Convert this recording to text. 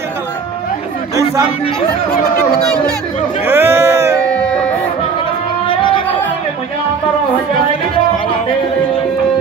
Ndeysaan.